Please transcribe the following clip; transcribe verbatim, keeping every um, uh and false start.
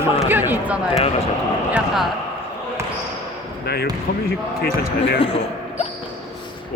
편견이 있잖아요. 대화가 잘 통해. 약간. 나 이렇게 커뮤니케이션 잘 되는 거.